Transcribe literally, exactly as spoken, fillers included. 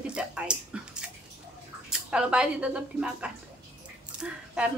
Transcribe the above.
Tidak pahit. Kalau pahit itu tetap dimakan. Karena